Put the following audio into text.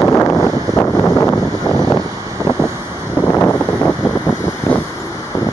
(no speech)